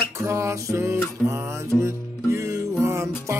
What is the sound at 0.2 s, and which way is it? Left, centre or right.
Music, right.